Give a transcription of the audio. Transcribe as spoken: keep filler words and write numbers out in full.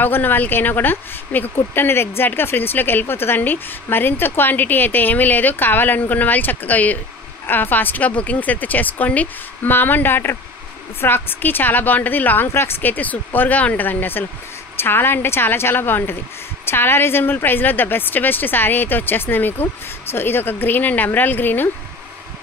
లావుగున్న వాళ్ళకైనా కూడా మీకు కుట్టు అనేది ఎగ్జాక్ట్గా ఫ్రిల్స్లోకి వెళ్ళిపోతుందండి. మరింత క్వాంటిటీ అయితే ఏమీ లేదు. కావాలనుకున్న వాళ్ళు చక్కగా ఫాస్ట్గా బుకింగ్స్ అయితే చేసుకోండి. Mom and daughter ఫ్రాక్స్కి చాలా బాగుంటుంది. లాంగ్ ఫ్రాక్స్కి అయితే సూపర్గా ఉంటుందండి. అసలు చాలా అంటే చాలా చాలా బాగుంటుంది. చాలా రీజనబుల్ ప్రైస్లో the best best sari అయితే వచ్చేస్తుంది మీకు. సో ఇది ఒక green and emerald green.